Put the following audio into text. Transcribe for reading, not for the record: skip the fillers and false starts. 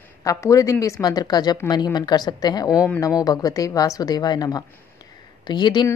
आप पूरे दिन भी इस मंत्र का जप मन ही मन कर सकते हैं, ओम नमो भगवते वासुदेवाय नमः। तो ये दिन